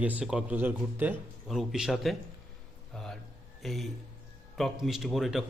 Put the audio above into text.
গেছে কক্সবাজার ঘুরতে ওর অফিস সাথে। আর এই টক মিষ্টি বড়িটা।